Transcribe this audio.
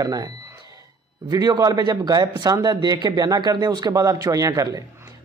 करना है। Video call पे जब गाय पसंद है देख के बयाना कर दें, उसके बाद आप चुवाइयाँ कर लें।